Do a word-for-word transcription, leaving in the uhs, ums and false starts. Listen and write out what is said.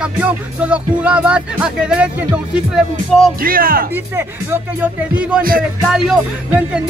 Campeón, solo jugabas ajedrez siendo un simple bufón. Yeah. ¿Entendiste lo que yo te digo en el estadio? No entendí.